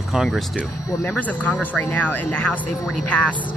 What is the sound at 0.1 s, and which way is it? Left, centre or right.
Speech, centre.